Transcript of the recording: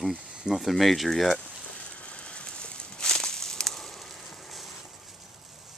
Nothing major yet.